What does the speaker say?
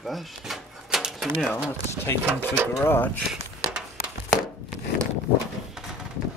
That. So now let's take him to the garage.